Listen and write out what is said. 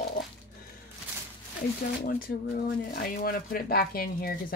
I don't want to ruin it. I want to put it back in here because